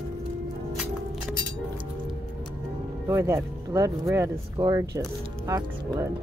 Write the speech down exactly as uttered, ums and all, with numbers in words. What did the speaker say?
Boy, that blood red is gorgeous. Oxblood.